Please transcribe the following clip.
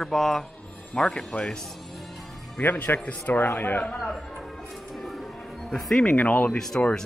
Marketplace. We haven't checked this store out yet. The theming in all of these stores